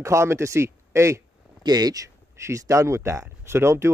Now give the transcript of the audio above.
Common to see, hey, Gage, she's done with that. So don't do